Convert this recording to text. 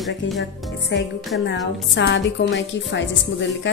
Pra quem já segue o canal, sabe como é que faz esse modelo de